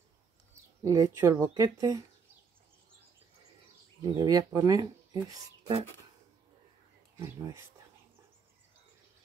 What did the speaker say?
Le echo el boquete. Le voy a poner esta, bueno, esta misma.